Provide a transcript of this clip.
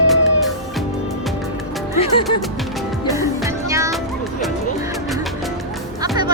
안녕. 앞에.